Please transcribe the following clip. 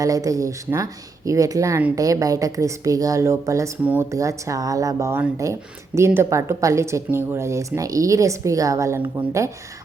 అయితే చేసిన. ఇవి ఎట్లా అంటే బయట క్రిస్పీగా లోపల స్మూత్గా చాలా బాగుంటాయి. దీంతోపాటు పల్లి చట్నీ కూడా చేసిన. ఈ రెసిపీ కావాలనుకుంటే.